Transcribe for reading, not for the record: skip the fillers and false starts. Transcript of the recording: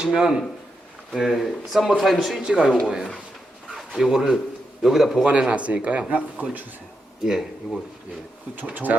보시면 예, 서머타임 스위치가 요거예요. 요거를 여기다 보관해 놨으니까요. 아, 그걸 주세요. 예, 이거 예. 저.